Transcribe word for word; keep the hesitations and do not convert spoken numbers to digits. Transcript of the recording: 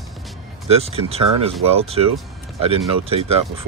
This can turn as well too. I didn't notate that before.